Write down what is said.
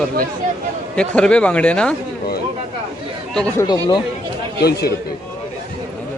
हे खरबे बांगडे ना? तो कसो टोपलो? 200 रुपये.